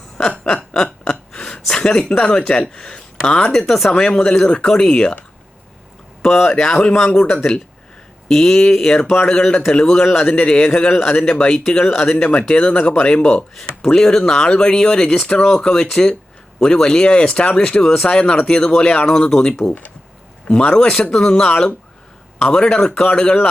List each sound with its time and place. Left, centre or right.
0.2 s chuckle: centre
1.3 s speech: centre
3.5 s speech: centre
6.2 s speech: centre; by 7.3 s left
8.3 s speech: centre
19.0 s speech: centre